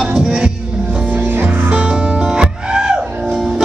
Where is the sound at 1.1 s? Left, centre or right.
Right.